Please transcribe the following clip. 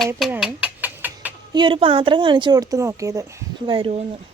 ആയപ്പോഴാണ് ഈ ഒരു പാത്രം കാണിച്ചു കൊടുത്ത് നോക്കിയത് വരുമോയെന്ന്.